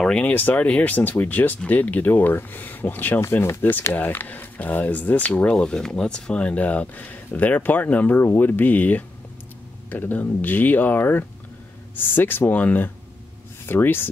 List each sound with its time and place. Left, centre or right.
0.3 s speech: left
0.6 s speech: left
3.2 s speech: left
5.5 s speech: centre; by 14.0 s left